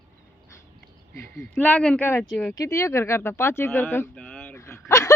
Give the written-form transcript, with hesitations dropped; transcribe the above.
लागण करायची होय. किती एकर करता? 5 एकर का? अर्धा अर्धा.